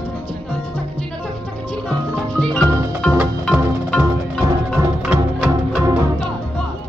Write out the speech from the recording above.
Takachina, Takachina, Takachina.